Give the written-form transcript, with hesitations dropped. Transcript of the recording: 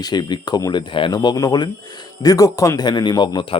সেই বৃক্ষমূলে ধ্যানমগ্ন হলেন। দীর্ঘক্ষণ ধ্যানে নিমগ্ন।